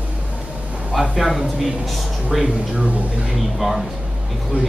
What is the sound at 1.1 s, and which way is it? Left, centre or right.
Speech, centre.